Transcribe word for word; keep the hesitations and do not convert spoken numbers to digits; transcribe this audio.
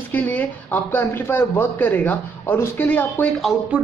के लिए आपका एम्पलीफायर वर्क करेगा और उसके लिए आपको एक आउटपुट।